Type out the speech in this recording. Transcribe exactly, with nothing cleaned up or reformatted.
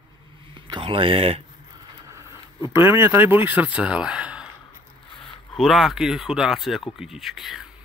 Tohle je... Úplně mě tady bolí srdce, hele. Chudáky, chudáci jako kytičky.